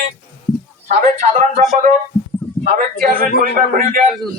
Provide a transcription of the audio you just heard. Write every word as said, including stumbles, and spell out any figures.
সাবেক সাধারণ সম্পাদক, সাবেক চেয়ারম্যান পরিবার ইউনিয়ন।